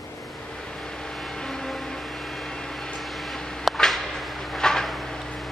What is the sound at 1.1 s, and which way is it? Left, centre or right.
Vehicle, centre.